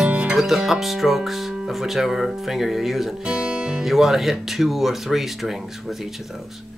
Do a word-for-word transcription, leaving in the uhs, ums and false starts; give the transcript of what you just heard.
With the upstrokes of whichever finger you're using, you want to hit two or three strings with each of those.